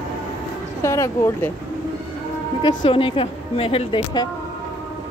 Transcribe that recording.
सारा गोल्ड है। मैं सोने का महल देखा।